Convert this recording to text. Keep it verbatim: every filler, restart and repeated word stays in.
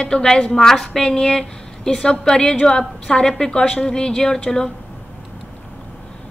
तो guys mask पहनिए, ये सब करिए, जो आप सारे प्रिकॉशंस लीजिए। और चलो।